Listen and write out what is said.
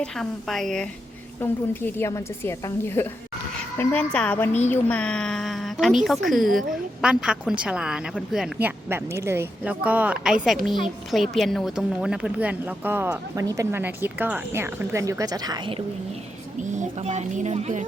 ทำไป ลงทุนทีเดียวมันจะเสียตังค์เยอะ เพื่อนๆจ๋าวันนี้อยู่มา อันนี้ก็คือบ้านพักคนชรานะเพื่อนๆ เนี่ยแบบนี้เลย แล้วก็ไอแซคมี play piano ตรงโน้นนะเพื่อนๆ แล้วก็วันนี้เป็นวันอาทิตย์ก็เนี่ยเพื่อนๆยูก็จะถ่ายให้ดูอย่างนี้ นี่ประมาณนี้นะเพื่อนๆ